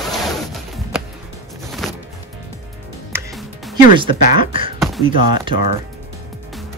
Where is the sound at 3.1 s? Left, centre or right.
Centre.